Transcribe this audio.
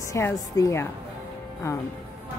This has the